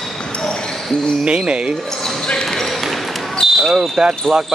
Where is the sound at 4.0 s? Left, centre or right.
Right.